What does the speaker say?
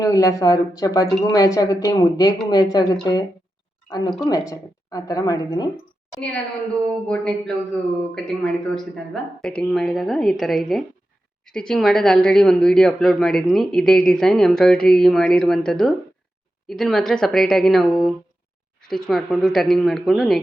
ಇಲ್ಲ ಸಾರು ಚಪಾತಿಗೂ ಮ್ಯಾಚ್ ಆಗುತ್ತೆ, ಮುದ್ದೆಗೂ ಮ್ಯಾಚ್ ಆಗುತ್ತೆ, ಅನ್ನಕ್ಕೂ ಮ್ಯಾಚ್ ಆಗುತ್ತೆ. ಆ ಥರ ಮಾಡಿದ್ದೀನಿ. ನಿನ್ನೆ ನಾನು ಒಂದು boat neck blouse cutting ಮಾಡಿ ತೋರಿಸಿದ್ದಲ್ವ? ಕಟಿಂಗ್ ಮಾಡಿದಾಗ ಈ ಥರ ಇದೆ. ಸ್ಟಿಚಿಂಗ್ ಮಾಡೋದು ಆಲ್ರೆಡಿ ಒಂದು ವೀಡಿಯೋ ಅಪ್ಲೋಡ್ ಮಾಡಿದ್ದೀನಿ. ಇದೇ ಡಿಸೈನ್ ಎಂಬ್ರಾಯ್ಡ್ರಿ ಮಾಡಿರುವಂಥದ್ದು. ಇದನ್ನು ಮಾತ್ರ ಸಪ್ರೇಟಾಗಿ ನಾವು ಸ್ಟಿಚ್ ಮಾಡಿಕೊಂಡು ಟರ್ನಿಂಗ್ ಮಾಡಿಕೊಂಡು ನೆಕ್.